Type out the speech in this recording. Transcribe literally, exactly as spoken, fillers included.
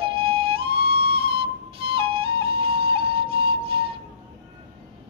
(no speech)